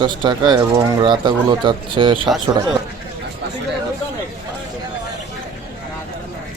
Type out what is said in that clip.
টাকা এবং রাতাগুলো চাচ্ছে 700 টাকা।